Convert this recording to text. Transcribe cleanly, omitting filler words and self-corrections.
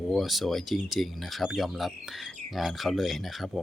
สวยจริง ๆ นะครับ ยอมรับ งานเขาเลยนะครับผม